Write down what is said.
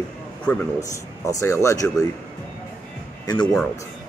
criminals, I'll say allegedly, in the world.